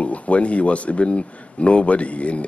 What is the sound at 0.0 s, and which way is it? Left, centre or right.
Speech, left.